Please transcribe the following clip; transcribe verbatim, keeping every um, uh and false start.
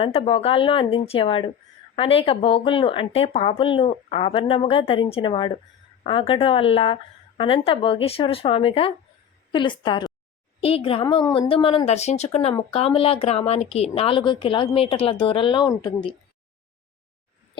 అనంత భోగాలను అందించేవాడు. అనేక భోగులను అంటే పాపులను ఆభరణముగా ధరించినవాడు ఆగడం వల్ల అనంత భోగేశ్వర స్వామిగా పిలుస్తారు. ఈ గ్రామం ముందు మనం దర్శించుకున్న ముక్కాముల గ్రామానికి నాలుగు కిలోమీటర్ల దూరంలో ఉంటుంది.